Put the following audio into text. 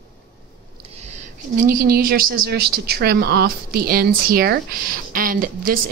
And then you can use your scissors to trim off the ends here. And this